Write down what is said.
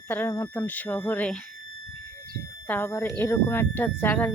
তার মতন শহরে, তা আবার এরকম একটা জায়গার।